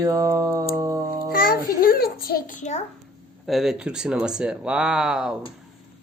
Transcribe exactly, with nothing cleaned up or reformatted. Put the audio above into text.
Ha, film mi çekiyor? Evet, Türk sineması. Wow.